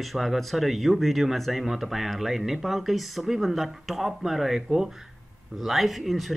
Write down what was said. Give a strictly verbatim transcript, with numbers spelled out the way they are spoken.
स्वागत छ र यो भिडियोमा चाहिँ म तपाईहरुलाई नेपालकै सबैभन्दा टपमा रहेको लाइफ इन्सुरेन्स।